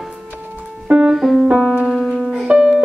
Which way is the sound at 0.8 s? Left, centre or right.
Centre.